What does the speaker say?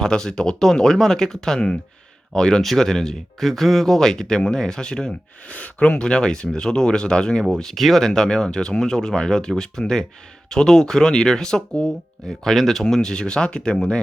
받았을 때 어떤 얼마나 깨끗한 이런 쥐가 되는지 그거가 있기 때문에 사실은 그런 분야가 있습니다. 저도 그래서 나중에 뭐 기회가 된다면 제가 전문적으로 좀 알려드리고 싶은데 저도 그런 일을 했었고 관련된 전문 지식을 쌓았기 때문에.